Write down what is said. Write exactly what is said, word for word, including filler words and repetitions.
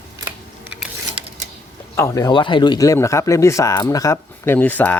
เอาเดี๋ยววัดให้ดูอีกเล่มนะครับ เล่มที่สามนะครับ เล่มที่สาม